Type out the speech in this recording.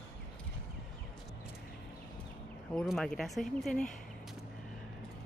오르막이라서 힘드네.